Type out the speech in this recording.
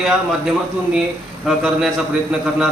या माध्यमातून मी करण्याचा प्रयत्न करणार.